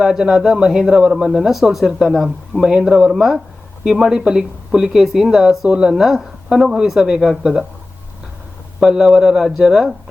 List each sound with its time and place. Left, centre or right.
0.0 s speech: centre
8.8 s a man's voice: centre